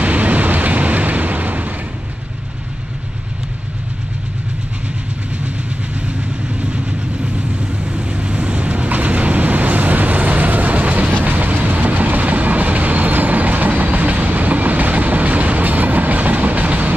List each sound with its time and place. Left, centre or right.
0.0 s vehicle: right
6.6 s vehicle: right
11.1 s train: right